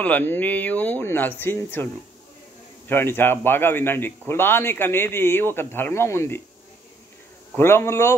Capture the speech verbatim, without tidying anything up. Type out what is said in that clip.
అన్నీయూ నశించును. చూడండి, చాలా బాగా వినండి. కులానికి అనేది ఒక ధర్మం ఉంది. కులంలో.